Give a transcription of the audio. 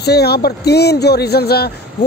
से यहाँ पर तीन जो रीजंस हैं वो।